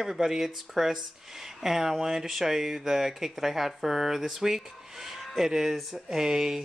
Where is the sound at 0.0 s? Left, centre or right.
Centre.